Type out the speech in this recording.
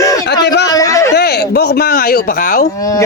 Ate Bok, te, Bok, mangayo pa kaw?